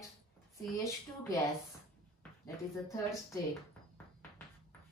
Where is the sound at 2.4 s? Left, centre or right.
Centre.